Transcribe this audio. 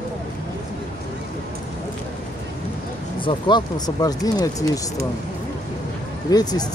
За вклад в освобождение Отечества. Третьей.